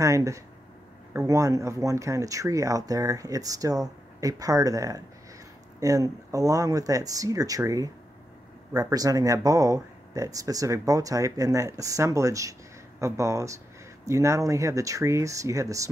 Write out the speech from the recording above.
Kind or one of one kind of tree out there, it's still a part of that. And along with that cedar tree, representing that bow, that specific bow type, and that assemblage of bows, you not only have the trees, you have the